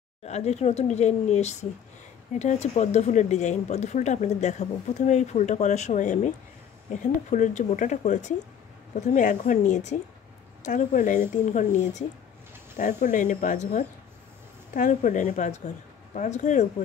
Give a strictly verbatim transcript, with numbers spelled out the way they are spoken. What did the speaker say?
আজ একটা নতুন ডিজাইন নিয়ে এসেছি, এটা হচ্ছে পদ্ম ফুলের ডিজাইন। পদ্ম ফুলটা আপনাদের দেখাবো। প্রথমে এই ফুলটা করার সময় আমি এখানে ফুলের যে বোটাটা করেছি, প্রথমে এক ঘর নিয়েছি, তার উপরে লাইনে তিন ঘর নিয়েছি, তারপর লাইনে পাঁচ ঘর, তার উপর লাইনে পাঁচ ঘর, পাঁচ ঘরের উপর।